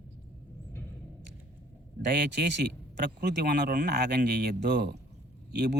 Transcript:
దయచేసి ప్రకృతి వనరులను ఆగం చేయొద్దు. ఈ.